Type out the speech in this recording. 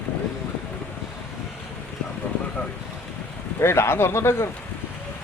ഏയ്, ഡാം തുറന്നിട്ടേക്ക്.